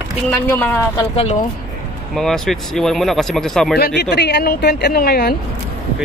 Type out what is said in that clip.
Tingnan nyo mga kalkal, oh. Mga sweets, iwan mo na kasi magsa-summer na dito. 23, anong 20, ano ngayon?